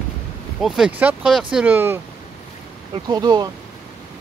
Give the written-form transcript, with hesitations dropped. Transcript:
On fait que ça de traverser le cours d'eau. Hein.